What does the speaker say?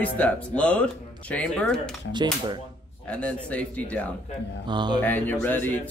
Three steps: load, chamber, and then safety down. And you're ready.